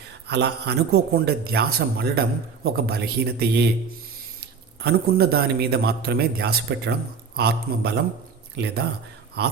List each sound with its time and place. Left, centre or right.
0.3 s a man's voice: right
4.8 s a man's voice: right